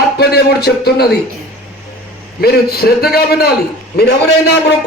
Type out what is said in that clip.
ఆత్మదేవుడు చెప్తున్నది. మీరు శ్రద్ధగా వినాలి. మీరు ఎవరైనా.